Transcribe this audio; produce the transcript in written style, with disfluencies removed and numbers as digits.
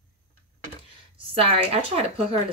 Sorry, I tried to put her to